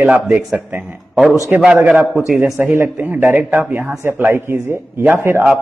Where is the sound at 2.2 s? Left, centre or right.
Centre.